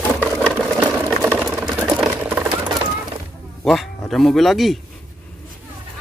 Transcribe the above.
Wah, ada mobil lagi.